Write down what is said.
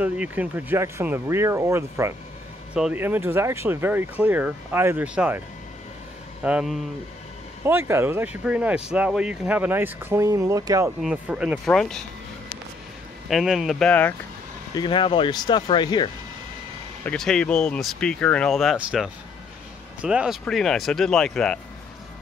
So that you can project from the rear or the front. So the image was actually very clear either side. I like that. It was actually pretty nice. So that way you can have a nice clean look out in the front, and then in the back you can have all your stuff right here, like a table and the speaker and all that stuff. So that was pretty nice. I did like that.